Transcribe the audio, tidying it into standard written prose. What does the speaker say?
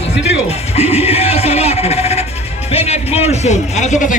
Si ndio? Swali lako. Bernard Morrison anatoka.